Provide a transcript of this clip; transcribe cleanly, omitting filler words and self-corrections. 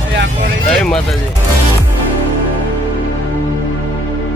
જય માતાજી.